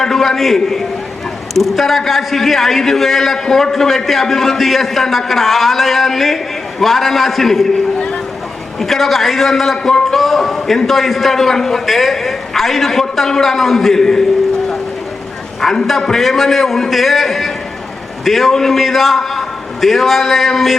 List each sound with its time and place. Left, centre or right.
0.0 s a man's voice: centre
7.9 s a sound: left
8.8 s a man's voice: centre
15.6 s a man's voice: centre